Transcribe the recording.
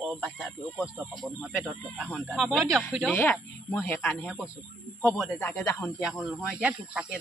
বাচ্ছাটোৱেও কষ্ট পাব নহয়, পেটত থকা সন্তান। হ'ব দিয়ক খুৰীদেউ। দে, মই সেইকাৰণেহে কৈছোঁ। হ'ব দে, যাগে যা, সন্ধিয়া হ'ল নহয় এতিয়া, ধূপ চাকি।